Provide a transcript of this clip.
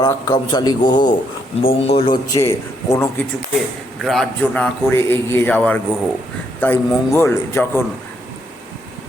পরাক্রমশালী গ্রহ। মঙ্গল হচ্ছে কোনো কিছুকে গ্রাহ্য না করে এগিয়ে যাওয়ার গ্রহ। তাই মঙ্গল যখন